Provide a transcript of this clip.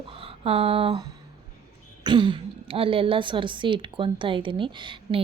ಅಲ್ಲೆಲ್ಲ ಸರಿಸಿ ಇಟ್ಕೊತಾ ಇದ್ದೀನಿ.